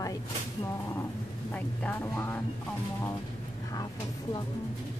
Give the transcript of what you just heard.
Like more like that one, or more half a flock.